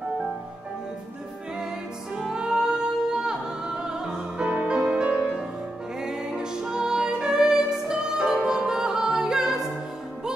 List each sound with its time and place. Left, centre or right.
2.1 s music: centre